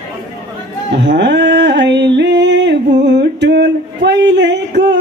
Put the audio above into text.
अहिले बुटोल पहिलेको।